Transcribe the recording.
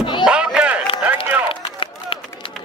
Okay, thank you.